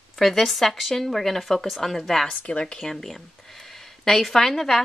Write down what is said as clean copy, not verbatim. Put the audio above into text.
For this section, we're going to focus on the vascular cambium. Now you find the